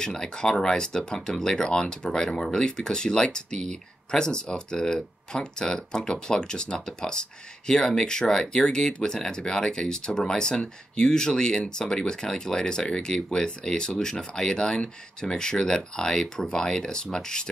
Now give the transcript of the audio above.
I cauterized the punctum later on to provide her more relief because she liked the presence of the punctal plug, just not the pus. Here I make sure I irrigate with an antibiotic. I use tobramycin. Usually in somebody with canaliculitis, I irrigate with a solution of iodine to make sure that I provide as much